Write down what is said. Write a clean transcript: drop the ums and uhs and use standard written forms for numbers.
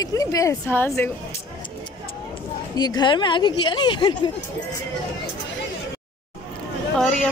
इतनी बेएहसास देखो, ये घर में आके किया ना यार। और ये।